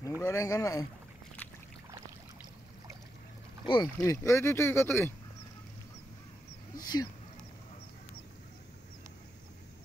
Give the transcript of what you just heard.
Udah ada yang kena ya. Woi, itu kata. Iya.